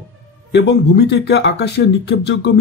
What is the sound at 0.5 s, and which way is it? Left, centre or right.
Speech, left.